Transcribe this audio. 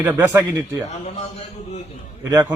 এটা বেচা কিনি টিয়া, এটা এখন।